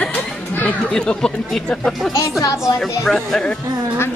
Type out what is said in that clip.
Bendito Bonito. And Your brother.